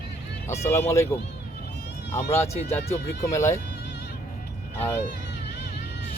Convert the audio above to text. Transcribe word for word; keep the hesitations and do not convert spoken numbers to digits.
আসসালামু আলাইকুম। আমরা আছি জাতীয় বৃক্ষ মেলায়, আর।